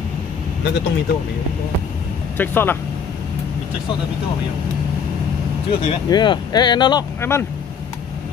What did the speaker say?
那个动 meter 我没有。 Check short 啦。你 check short 的 meter 我没有。这个可以吗？ Yeah，哎，analog，哎man。